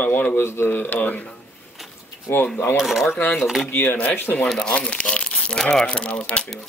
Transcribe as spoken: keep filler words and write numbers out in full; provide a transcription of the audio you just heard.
I wanted was the um. Well, I wanted the Arcanine, the Lugia, and I actually wanted the Omastar. Oh, I, I was happy with.